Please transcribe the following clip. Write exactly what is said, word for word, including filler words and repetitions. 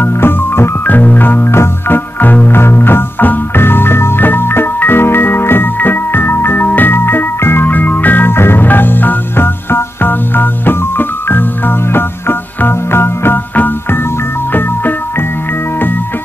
(no speech)